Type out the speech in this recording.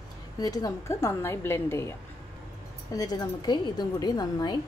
എന്നിട്ട് നമുക്ക് നന്നായി ബ്ലെൻഡ് ചെയ്യാം. എന്നിട്ട് നമുക്ക് ഇതും കൂടി നന്നായി